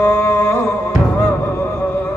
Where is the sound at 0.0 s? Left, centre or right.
Left.